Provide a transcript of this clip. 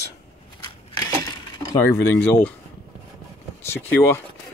So everything's all secure.